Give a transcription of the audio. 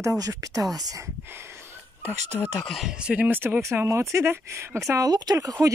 Вода уже впиталась. Так что вот так вот. Сегодня мы с тобой, Оксана, молодцы, да? Оксана лук только ходит.